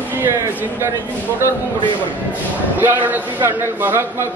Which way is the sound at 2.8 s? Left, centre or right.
Right.